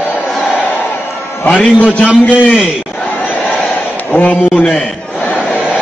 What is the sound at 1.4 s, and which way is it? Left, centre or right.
Speech, left.